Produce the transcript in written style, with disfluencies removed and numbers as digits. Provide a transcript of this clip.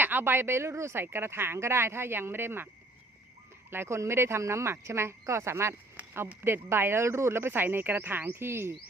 เอาใบไปรูดๆใส่กระถางก็ได้ถ้ายังไม่ได้หมัก หลายคนไม่ได้ทำน้ำหมักใช่ไหมก็สามารถเอาเด็ดใบแล้วรูดแล้วไปใส่ในกระถางที่